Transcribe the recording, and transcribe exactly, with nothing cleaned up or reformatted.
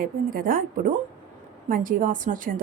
అయిపోయింది కదా, ఇప్పుడు మంచి వాసన వచ్చేంత.